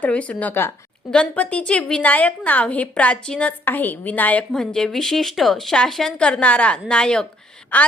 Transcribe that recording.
विसरू नका. गणपतीचे विनायक नाव हे प्राचीनच आहे. विनायक म्हणजे विशिष्ट शासन करणारा नायक.